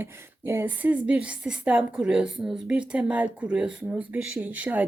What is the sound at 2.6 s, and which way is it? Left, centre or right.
Speech, right.